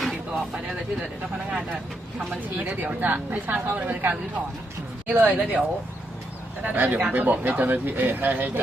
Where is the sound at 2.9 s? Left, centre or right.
Right.